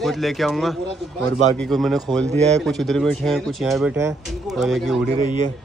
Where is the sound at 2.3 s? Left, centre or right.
Right.